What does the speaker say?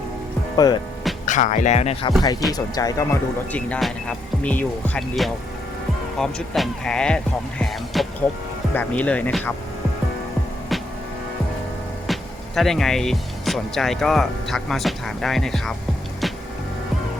เปิดขายแล้วนะครับ ใครที่สนใจก็มาดูรถจริงได้นะครับ มีอยู่คันเดียว พร้อมชุดแต่งแท้ของแถมครบๆแบบนี้เลยนะครับ ถ้ายังไงสนใจก็ทักมาสอบถามได้นะครับ